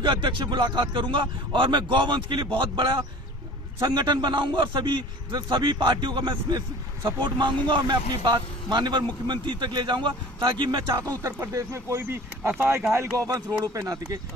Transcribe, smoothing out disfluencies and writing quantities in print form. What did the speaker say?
के अध्यक्ष से मुलाकात करूंगा और मैं गौवंश के लिए बहुत बड़ा संगठन बनाऊंगा और सभी पार्टियों का मैं इसमें सपोर्ट मांगूंगा और मैं अपनी बात माननीय मुख्यमंत्री तक ले जाऊंगा, ताकि मैं चाहता हूं उत्तर प्रदेश में कोई भी असहाय घायल गौवंश रोडों पे ना दिखे।